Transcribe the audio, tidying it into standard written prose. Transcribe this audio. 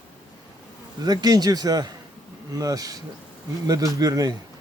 Закінчився наш медозбірний.